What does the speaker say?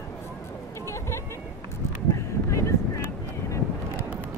I just grabbed it and I put it on.